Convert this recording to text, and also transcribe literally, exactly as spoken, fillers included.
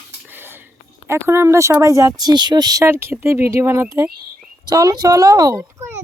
এখন আমরা সবাই যাচ্ছি সর্ষার খেতে ভিডিও বানাতে। চলো চলো।